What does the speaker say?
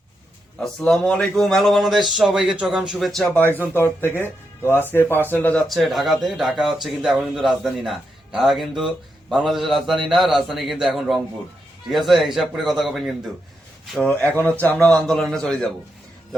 আসসালামু আলাইকুম, হ্যালো বাংলাদেশ, সবাইকে চকাম শুভেচ্ছা বাইকজোন তরফ থেকে। তো আজকে পার্সেলটা যাচ্ছে ঢাকাতে। ঢাকা হচ্ছে কিন্তু এখন কিন্তু রাজধানী না, ঢাকা কিন্তু বাংলাদেশের রাজধানী না, রাজধানী কিন্তু এখন রংপুর, ঠিক আছে? হিসাব করে কথা কবেন কিন্তু। তো এখন হচ্ছে আমরাও আন্দোলনে চলে যাব। তো।